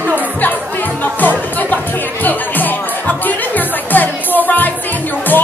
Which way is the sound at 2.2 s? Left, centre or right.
Left.